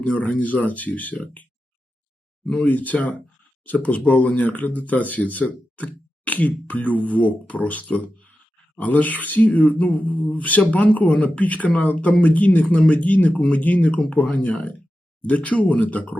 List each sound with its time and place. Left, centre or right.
0.0 s speech: left
2.6 s speech: left
14.3 s speech: left
15.2 s speech: left